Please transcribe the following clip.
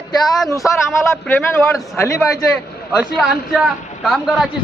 त्यानुसार आम्हाला पेमेंट वाढ झाली पाहिजे, अशी आमच्या कामगाराची.